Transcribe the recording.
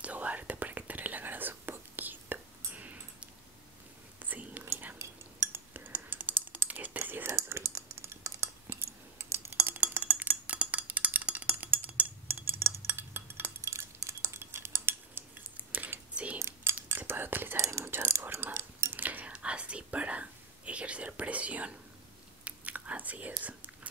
Sobarte para que te relajaras un poquito. Sí, mira. Este sí es azul. Sí, se puede utilizar de muchas formas. Así para ejercer presión. Así es.